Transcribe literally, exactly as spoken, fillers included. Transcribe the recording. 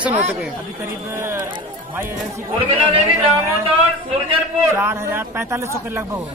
हो चुके हैं? अभी करीब हमारी एजेंसी उर्मिला देवी दामोदर सुरजनपुर चार हजार पैंतालीस सौ के लगभग।